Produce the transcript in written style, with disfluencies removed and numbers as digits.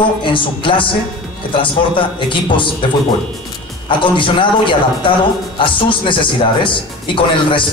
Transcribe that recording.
En su clase que transporta equipos de fútbol, acondicionado y adaptado a sus necesidades y con el respeto.